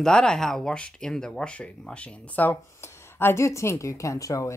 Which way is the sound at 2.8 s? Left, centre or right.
Left.